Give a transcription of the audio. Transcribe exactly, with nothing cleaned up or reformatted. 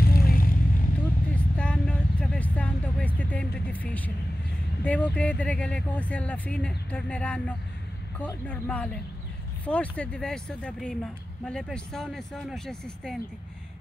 Cui tutti stanno attraversando questi tempi difficili. Devo credere che le cose alla fine torneranno normali. Forse è diverso da prima, ma le persone sono resistenti.